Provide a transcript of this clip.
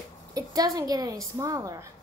It doesn't get any smaller.